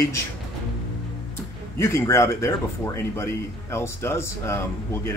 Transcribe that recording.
You can grab it there before anybody else does. We'll get